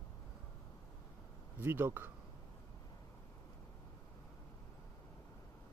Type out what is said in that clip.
Widok.